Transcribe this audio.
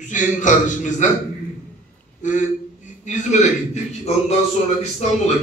Hüseyin kardeşimizle İzmir'e gittik. Ondan sonra İstanbul'a.